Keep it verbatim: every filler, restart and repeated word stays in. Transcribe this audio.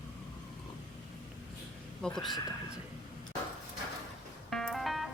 먹읍시다 이제.